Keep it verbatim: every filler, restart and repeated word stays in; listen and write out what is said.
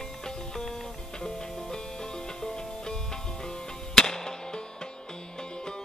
(no speech)